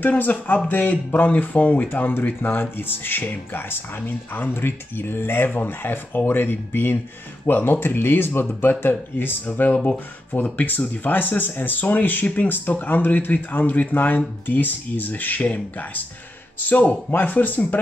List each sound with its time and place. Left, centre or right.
0.0 s speech: left